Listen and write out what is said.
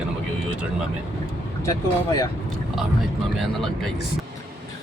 Na mag-U-turn mamaya. Chat ko mamaya. Alright, mamaya na lang, guys.